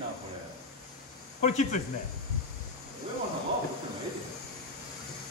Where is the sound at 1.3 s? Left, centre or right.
Left.